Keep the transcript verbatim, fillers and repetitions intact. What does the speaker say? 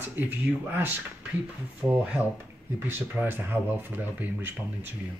If you ask people for help, you'll be surprised at how helpful they'll be in responding to you.